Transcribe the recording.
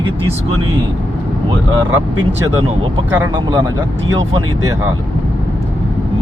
తీసుకొని రప్పించెదను. ఉపకరణములు అనగా థియోఫనీ దేహాలు.